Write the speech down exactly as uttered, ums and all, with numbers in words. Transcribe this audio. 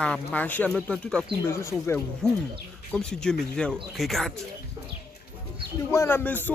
À marcher en même temps, tout à coup, mes yeux sont ouverts, boum, comme si Dieu me disait, regarde. Je vois la maison.